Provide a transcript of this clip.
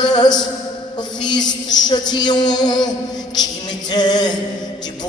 Au fils de Châtillon qui mettait du beau.